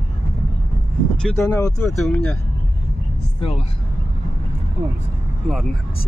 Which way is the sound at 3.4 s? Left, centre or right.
Left.